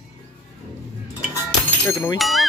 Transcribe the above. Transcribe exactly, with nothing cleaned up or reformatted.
Knuih.